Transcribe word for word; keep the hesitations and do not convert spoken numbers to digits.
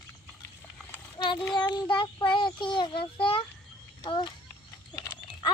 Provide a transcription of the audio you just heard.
আরিয়ান ডাক পায়ে ঠিক গেছে।